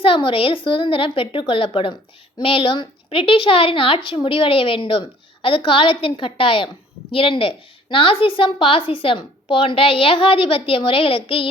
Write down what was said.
முறையில் சுதந்திரம் பெற்றுக்கொள்ளப்படும். மேலும் பிரிட்டிஷாரின் ஆட்சி முடிவடைய வேண்டும். அது காலத்தின் கட்டாயம். 2. நாசிசம், பாசிசம் போன்ற ஏகாதிபத்திய முறைகளுக்கு.